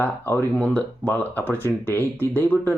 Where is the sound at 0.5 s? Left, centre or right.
Left.